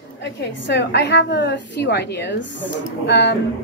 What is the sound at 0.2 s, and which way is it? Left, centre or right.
A woman's voice, left.